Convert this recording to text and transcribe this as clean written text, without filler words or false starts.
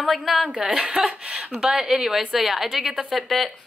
I'm like, nah, I'm good. But anyway, so yeah, I did get the Fitbit.